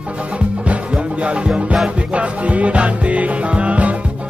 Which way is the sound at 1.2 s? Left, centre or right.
Right.